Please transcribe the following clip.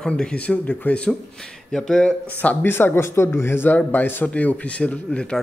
এখন দেখিছোঁ, দেখুৱাইছোঁ। ইয়াতে 26 আগষ্ট 2022ত এই অফিচিয়েল লেটাৰ।